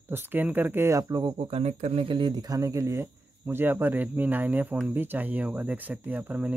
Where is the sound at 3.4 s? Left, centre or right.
Right.